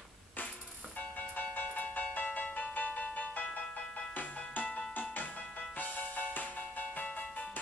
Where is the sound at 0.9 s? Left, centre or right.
Left.